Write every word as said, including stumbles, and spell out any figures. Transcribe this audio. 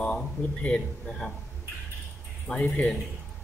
อง mid plane นะครับ มาที่ plane.